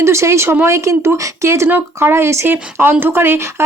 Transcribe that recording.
কিন্তু সেই সময়ে কিন্তু কে যেন কারা এসে অন্ধকারে।